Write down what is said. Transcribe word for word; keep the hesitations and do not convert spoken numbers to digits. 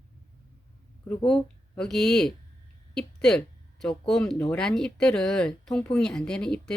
그리고 여기 잎들, 조금 노란 잎들을, 통풍이 안 되는 잎들.